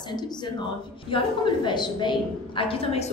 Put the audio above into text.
119. E olha como ele veste bem. Aqui também.